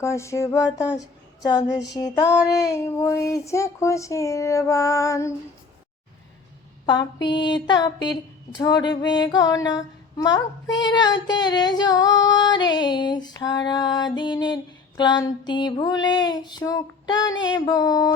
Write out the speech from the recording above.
আকাশ বাতাস চাঁদ সিতারে বইছে খুশির বান। পাপি তাপির ঝরবে গনা মাগফিরাতের জোয়ারে, সারা দিনের ক্লান্তি ভুলে সুখটা নেব।